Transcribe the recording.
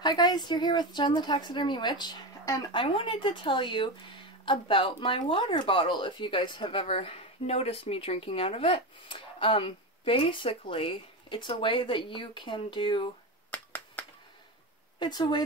Hi guys, you're here with Jen the Taxidermy Witch, and I wanted to tell you about my water bottle if you guys have ever noticed me drinking out of it. Basically, it's a way that you can do, it's a way